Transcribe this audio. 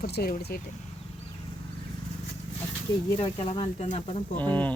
பிடிச்சிக்கிட்டு பிடிச்சிக்கிட்டு. ஈர வைக்கலாம் தான் அள்ளிட்டு வந்தேன். அப்போ தான் போக.